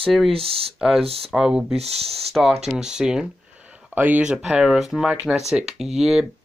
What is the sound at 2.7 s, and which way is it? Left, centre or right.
Speech, centre.